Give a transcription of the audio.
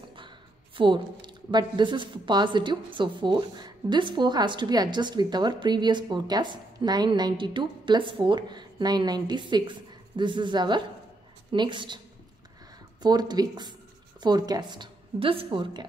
4, but this is positive, so 4. This 4 has to be adjusted with our previous forecast, 992 plus 4, 996. This is our next fourth week's forecast. This forecast.